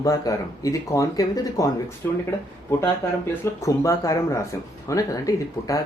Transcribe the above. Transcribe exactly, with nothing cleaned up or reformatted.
కుంభాకారం. ఇది కాన్కేవ్ అయితే ఇది కాన్వెక్స్. చూడండి, ఇక్కడ పుటాకారం ప్లేస్ లో కుంభాకారం రాసాం, అవునా కదా? అంటే ఇది పుటా.